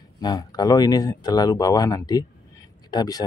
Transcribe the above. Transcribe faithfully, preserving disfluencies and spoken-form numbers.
Nah, kalau ini terlalu bawah nanti kita bisa.